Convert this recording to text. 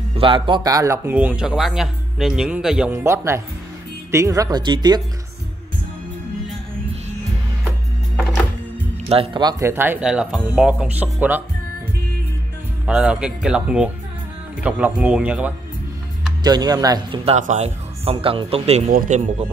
Và có cả lọc nguồn cho các bác nha. Nên những cái dòng Bose này tiếng rất là chi tiết. Đây các bác thể thấy đây là phần bo công suất của nó. Và đây là cái lọc nguồn, cái cọc lọc nguồn nha các bác. Chơi những em này chúng ta phải không cần tốn tiền mua thêm một cục.